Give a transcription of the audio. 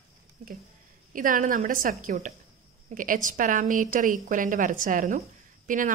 Okay, ഇതാണ് നമ്മുടെ circuit. Okay, H parameter equivalent വരച്ചായിരുന്നു. പിന്നെ.